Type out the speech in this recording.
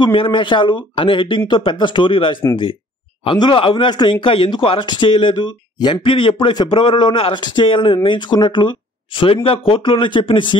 మీనమేషాలు అనే హెడ్డింగ్తో పెద్ద స్టోరీ రాసింది. అందులో అవినాష్ను ఇంకా ఎందుకు అరెస్ట్ చేయలేదు, ఎంపీని ఎప్పుడో ఫిబ్రవరిలోనే అరెస్ట్ చేయాలని నిర్ణయించుకున్నట్లు స్వయంగా కోర్టులోనే చెప్పిన.